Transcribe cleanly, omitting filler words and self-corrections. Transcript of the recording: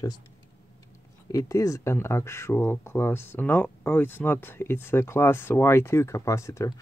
Just, it is an actual class. No, oh, it's not. It's a class Y2 capacitor.